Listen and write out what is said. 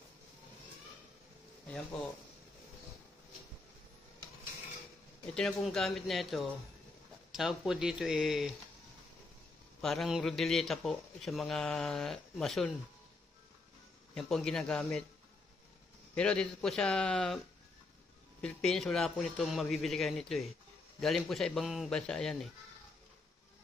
Ayan po. Ito na pong gamit na ito. Tawag po dito eh parang rodileta po sa mga mason. Yan po ang ginagamit. Pero dito po sa Philippines, wala po nitong mabibili kayo nito eh. Galing po sa ibang bansa yan eh.